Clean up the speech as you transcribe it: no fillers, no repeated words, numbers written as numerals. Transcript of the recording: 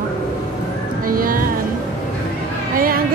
Ayan. Ayan.